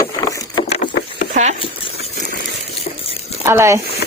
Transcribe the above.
คะ อะไร